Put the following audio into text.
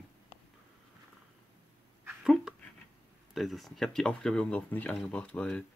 Pup. Da ist es. Ich habe die Aufkleber hier oben drauf nicht angebracht, weil